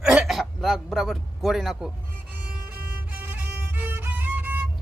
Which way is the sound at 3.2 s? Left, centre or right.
Right.